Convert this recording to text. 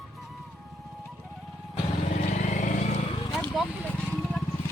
দেখ বকগুলো কি সুন্দর লাগছে।